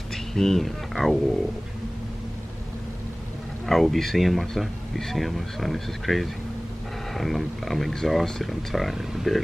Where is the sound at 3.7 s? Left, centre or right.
Centre.